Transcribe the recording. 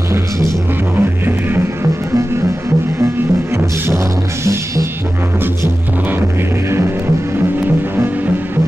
Rises above me. Her silence rises above me.